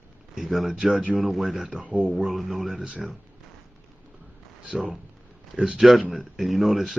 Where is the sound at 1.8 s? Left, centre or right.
Right.